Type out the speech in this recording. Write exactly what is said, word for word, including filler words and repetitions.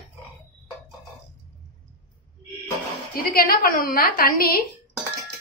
இதுக்கு என்ன பண்ணணும்னா தண்ணி.